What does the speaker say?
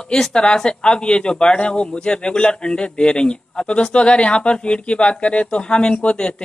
इस तरह से अब ये जो बर्ड है वो मुझे रेगुलर अंडे दे रही हैं। तो दोस्तों अगर यहाँ पर फीड की बात करें तो हम इनको देते